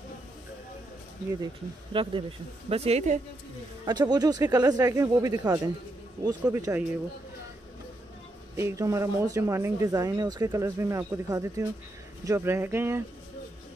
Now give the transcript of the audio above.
ये देख लें, रख दें बेशक, बस यही थे। अच्छा, वो जो उसके कलर्स रह गए हैं वो भी दिखा दें, उसको भी चाहिए। वो एक जो हमारा most demanding design है उसके कलर्स भी मैं आपको दिखा देती हूँ जो अब रह गए हैं।